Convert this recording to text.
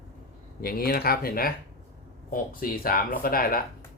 อย่างนี้นะครับเห็นไหม6 4 3เราก็ได้ละ